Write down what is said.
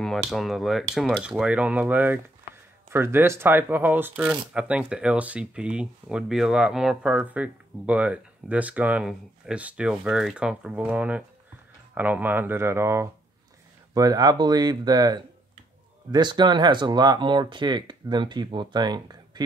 Much on the leg, too much weight on the leg. For this type of holster, I think the LCP would be a lot more perfect, but this gun is still very comfortable on it. I don't mind it at all. But I believe that this gun has a lot more kick than people think.